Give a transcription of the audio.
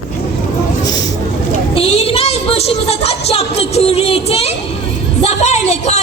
Eğilmez başımıza taç yaptık hürriyeti, zaferle.